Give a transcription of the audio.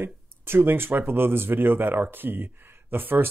Two links right below this video that are key. The first